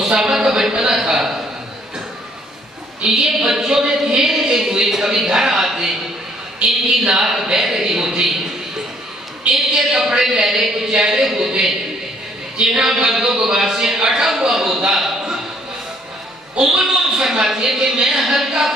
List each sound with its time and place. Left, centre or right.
0.0 s a man's voice: centre
3.0 s speech: centre
6.6 s a man's voice: right
7.1 s speech: centre
9.5 s a woman's voice: centre
12.5 s speech: centre
14.5 s a sound: centre
16.5 s a man's voice: centre